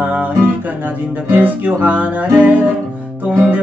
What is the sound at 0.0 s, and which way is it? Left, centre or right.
Guitar, right.